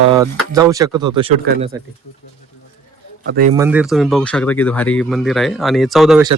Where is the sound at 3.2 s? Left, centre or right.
Right.